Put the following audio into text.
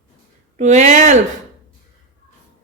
12.